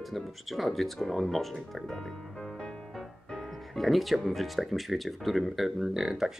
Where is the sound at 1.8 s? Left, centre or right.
Centre.